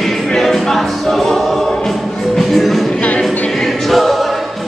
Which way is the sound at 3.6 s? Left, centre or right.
Centre.